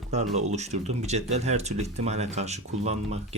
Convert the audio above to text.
Oluşturduğum bir cetvel, her türlü ihtimale karşı kullanmak.